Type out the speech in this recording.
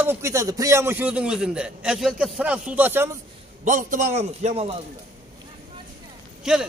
Болып кетеді прямо shu yerдің өзінде. Асфальтқа сразу суды ашамыз, балықты бағамыз ямаларында. Келің.